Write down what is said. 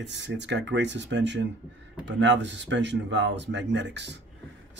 It's got great suspension, but now the suspension involves magnetics.